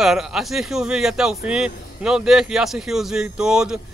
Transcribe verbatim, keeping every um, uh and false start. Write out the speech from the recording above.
Galera, assiste o vídeo até o fim, não deixe de assistir os vídeos todos.